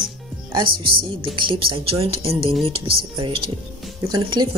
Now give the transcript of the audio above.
As you see, the clips are joined and they need to be separated. You can click